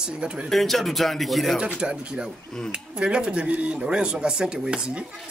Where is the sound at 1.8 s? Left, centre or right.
Centre.